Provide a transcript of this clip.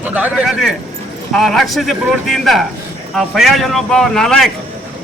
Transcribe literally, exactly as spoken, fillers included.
ಹಾಗಾದ್ರೆ ಆ ರಾಕ್ಷಸಿ ಪ್ರವೃತ್ತಿಯಿಂದ ಆ ಫಯಾಜ್ ಅನ್ನೊಬ್ಬ ನಾಲಾಯಕ್.